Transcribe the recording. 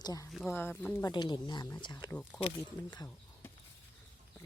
จ้ะบ่มันบ่ได้เล่นน้ำนะจ้ะลูกโควิดมันเข้า